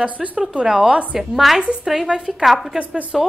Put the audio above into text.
Da sua estrutura óssea, mais estranho vai ficar, porque as pessoas